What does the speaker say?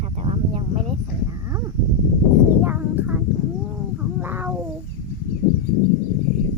ค่ะแต่ว่ามันยังไม่ได้ใส่น้ำ คือหญ้าข้างๆตรงนี้ของเรา